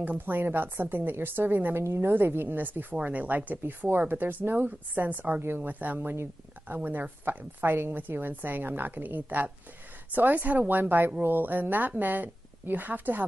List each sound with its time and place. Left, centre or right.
0.0 s a woman's voice: right
1.8 s a woman's voice: right